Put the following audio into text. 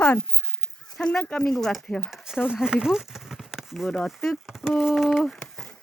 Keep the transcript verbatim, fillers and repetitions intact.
장난감인 것 같아요. 저 가지고 물어 뜯고.